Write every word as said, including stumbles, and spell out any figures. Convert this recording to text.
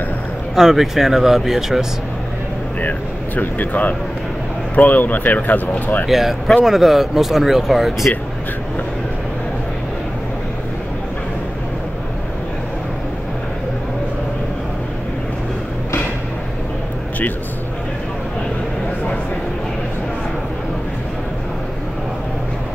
I'm a big fan of uh, Beatrice. Yeah, it's a good card. Probably one of my favorite cards of all time. Yeah, probably one of the most unreal cards. Yeah. Jesus.